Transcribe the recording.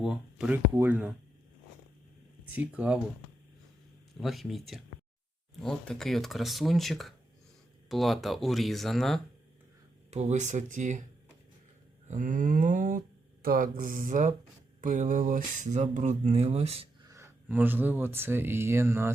О, прикольно. Цікаво. Лахміття. От такий от красунчик. Плата урізана по висоті. Ну, так, запилилось, забруднилось. Можливо, це і є.